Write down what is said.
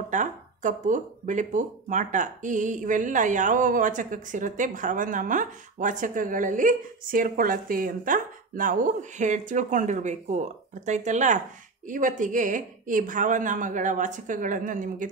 ಲೋಟ, ಕಪ್ಪು, ಬಿಳುಪು, ಮಾಟ ಇವೆಲ್ಲ ಯಾವ ವಾಚಕಕ್ಕೆ ಸೇರುತ್ತೆ? ಭಾವನಾಮ ವಾಚಕಗಳಲ್ಲಿ ಸೇರಿಕೊಳ್ಳತ್ತೆ ಅಂತ ನಾವು ತಿಳ್ಕೊಂಡಿರಬೇಕು. ಅರ್ಥ ಆಯ್ತಲ್ಲ? ಇವತ್ತಿಗೆ ಈ ಭಾವನಾಮಗಳ ವಾಚಕಗಳನ್ನು ನಿಮಗೆ.